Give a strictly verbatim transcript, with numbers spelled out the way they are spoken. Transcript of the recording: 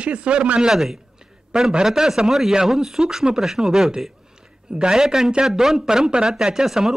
स्वर मानला जाई. पण भरतासमोर याहून सूक्ष्म प्रश्न उभे होते. गायकांच्या दोन परंपरा त्याच्यासमोर.